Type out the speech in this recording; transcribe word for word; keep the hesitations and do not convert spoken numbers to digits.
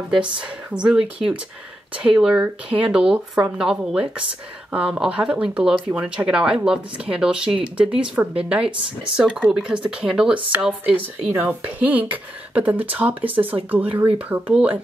This really cute Taylor candle from Novel Wicks. Um, I'll have it linked below if you want to check it out. I love this candle. She did these for Midnights. It's so cool because the candle itself is, you know, pink, but then the top is this like glittery purple, and